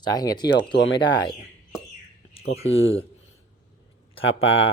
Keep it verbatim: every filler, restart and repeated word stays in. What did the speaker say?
สาเหตุที่ออกตัวไม่ได้ ก็คือ capa.